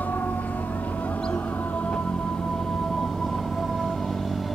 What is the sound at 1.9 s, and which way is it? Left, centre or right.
Train, left.